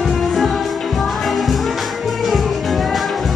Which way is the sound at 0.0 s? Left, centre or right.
Centre.